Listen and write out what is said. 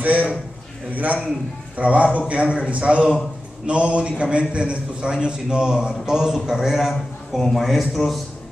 El gran trabajo que han realizado, no únicamente en estos años, sino a toda su carrera como maestros.